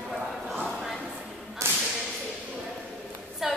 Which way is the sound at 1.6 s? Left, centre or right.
Right.